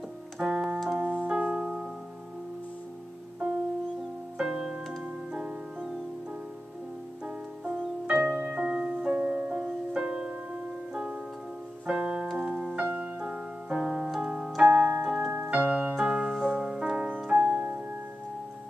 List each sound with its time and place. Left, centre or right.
0.4 s keyboard: centre
0.9 s keyboard: right
1.3 s music: centre
3.4 s music: right
4.4 s music: centre
7.2 s music: right
9.9 s music: centre
11.8 s piano: right
12.7 s music: right
13.2 s keyboard: centre
14.2 s piano: centre
14.7 s keyboard: right
15.0 s keyboard: centre
16.0 s music: centre